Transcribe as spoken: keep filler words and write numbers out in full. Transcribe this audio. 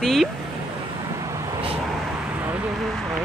Tím. Ngồi vô ngồi.